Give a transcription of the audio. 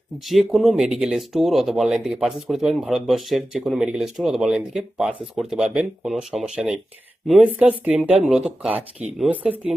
যে কোনো medical store অথবা অনলাইন থেকে পারচেস করতে পারেন। ভারতবর্ষের যে কোনো মেডিকেল স্টোর অথবা অনলাইন থেকে পারচেস করতে পারবেন, কোনো সমস্যা নেই। নোস্কাস ক্রিমটার মূলত কাজ কি? নোস্কাস ক্রিম।